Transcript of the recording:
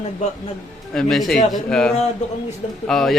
Ay, message, sa akin, mura, Dok, ang wisdom tooth Oh, mo.